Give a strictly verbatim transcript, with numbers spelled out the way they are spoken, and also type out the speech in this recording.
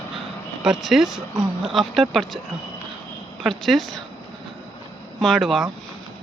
Purchase after ಪರ್ಚ purchase ಮಾಡುವ.